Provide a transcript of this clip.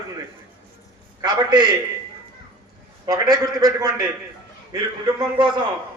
కాబట్టి ఒకటే గుర్తుపెట్టుకోండి, మీరు కుటుంబం కోసం.